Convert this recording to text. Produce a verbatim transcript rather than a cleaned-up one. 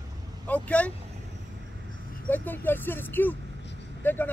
Okay? They think that shit is cute. They're gonna